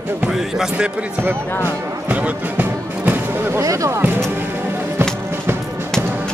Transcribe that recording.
Ima stepenice lepo. Da. Nemojte.